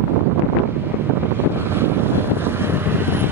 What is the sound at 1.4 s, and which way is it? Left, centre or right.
Vehicle, right.